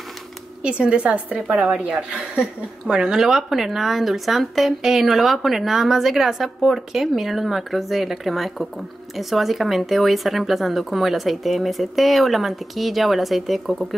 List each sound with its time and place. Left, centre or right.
0.6 s a woman's voice: right; by 13.8 s centre